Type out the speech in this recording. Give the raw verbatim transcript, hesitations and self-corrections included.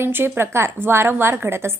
चे प्रकार वारंवार घडत असतात.